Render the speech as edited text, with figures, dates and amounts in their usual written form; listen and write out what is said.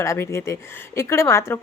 भेट घेते. इकडे मात्र.